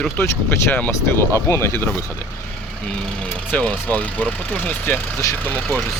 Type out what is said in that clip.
Трьохточку качає мастило або на гідровиходи. Це у нас вал відбору потужності в защитному кожусі.